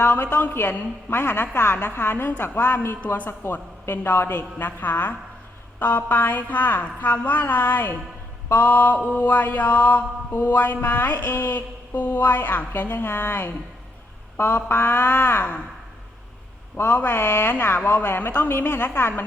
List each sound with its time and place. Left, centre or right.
0.0 s mantra: left
16.7 s speech: left
17.5 s mantra: left